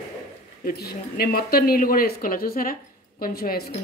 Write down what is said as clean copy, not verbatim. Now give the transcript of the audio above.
నేను మొత్తం నీళ్ళు కూడా వేసుకోవాలి చూసారా, కొంచెం వేసుకున్నాను.